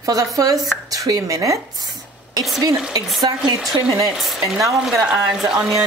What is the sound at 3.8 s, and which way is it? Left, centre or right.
Speech, right.